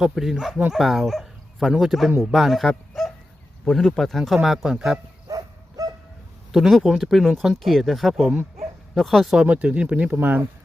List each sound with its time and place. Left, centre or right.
0.0 s speech: centre
5.3 s dog: right
6.5 s speech: centre
9.4 s speech: centre